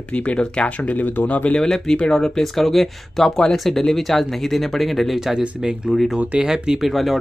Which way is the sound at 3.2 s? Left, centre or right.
Centre.